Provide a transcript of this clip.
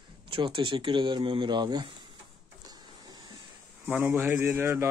Çok teşekkür ederim Ömür abi. Bana bu hediyeleri.